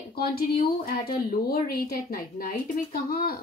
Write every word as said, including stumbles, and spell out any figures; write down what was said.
Continue at a lower rate at night. Night में कहाँ?